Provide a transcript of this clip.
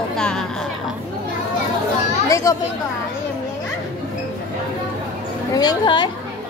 㗎？呢個邊個啊？你認唔認啊？認唔認佢？